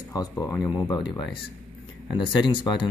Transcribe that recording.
Possible on your mobile device. And the settings button.